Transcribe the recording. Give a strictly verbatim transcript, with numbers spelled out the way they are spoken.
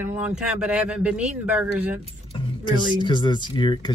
In a long time, but I haven't been eating burgers. It's really because this you're because.